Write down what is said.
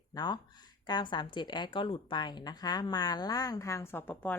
เนาะ937แอดก็หลุดไปนะคะ มาล่างทางสปป.